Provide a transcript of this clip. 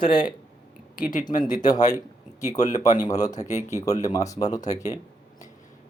কী treatment দিতে হয়, কি করলে পানি ভালো থাকে, কি করলে মাছ ভালো থাকে।